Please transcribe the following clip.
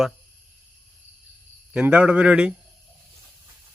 എന്താ അവിടെ പരിപാടി?